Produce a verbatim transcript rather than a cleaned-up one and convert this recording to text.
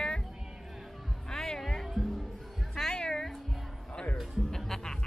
Higher. Higher. Higher.